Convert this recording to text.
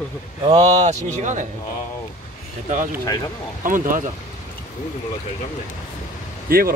아, 싱싱하네. 아우. 됐다 가지고. 잘 잡노. 한 번 더 하자. 누군지 몰라 잘 잡네. 디에고.